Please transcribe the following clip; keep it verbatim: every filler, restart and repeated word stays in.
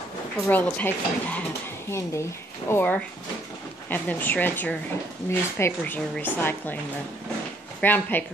A roll of paper to have handy, or have them shred your newspapers or recycling the brown paper.